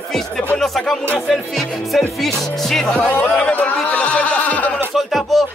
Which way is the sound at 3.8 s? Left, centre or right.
Left.